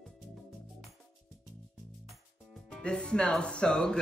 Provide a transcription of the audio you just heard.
This smells so good.